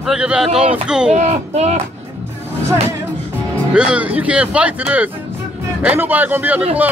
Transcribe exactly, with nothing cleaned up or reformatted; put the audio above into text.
Bring it back old school. This is, you can't fight to this. Ain't nobody gonna be at the club.